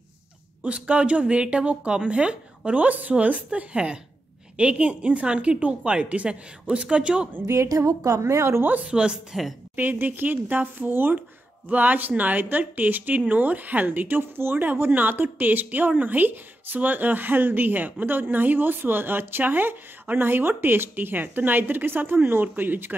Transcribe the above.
उसका जो वेट है वो कम है और वो स्वस्थ है। एक इंसान की टू क्वालिटीज है, उसका जो वेट है वो कम है और वो स्वस्थ है। पेज देखिए, the food was neither tasty nor healthy. जो फूड है वो ना तो टेस्टी है और ना ही हेल्दी है, मतलब ना ही वो अच्छा है और ना ही वो टेस्टी है। तो नाइदर के साथ हम नोर का यूज करें।